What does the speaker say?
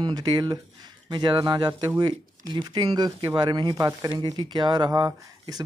Detail में ज़्यादा ना जाते हुए लिफ्टिंग के बारे में ही बात करेंगे कि क्या रहा इस।